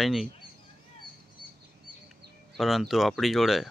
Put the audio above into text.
નહીં, પરંતુ આપણી જોડે.